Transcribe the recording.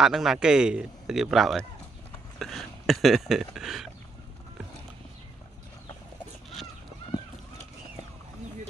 ហ្នឹងណាគេគេប្រាប់ហើយ។